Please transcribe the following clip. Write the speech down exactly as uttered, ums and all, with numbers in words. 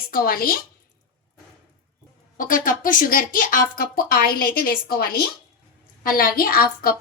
వేసుకోవాలి. ఒక కప్పు షుగర్కి half cup oil అయితే వేసుకోవాలి. అలాగే హాఫ్ కప్పు.